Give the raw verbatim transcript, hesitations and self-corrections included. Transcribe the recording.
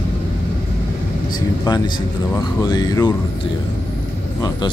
Sin pan y sin trabajo de Yrurtia. Bueno, está.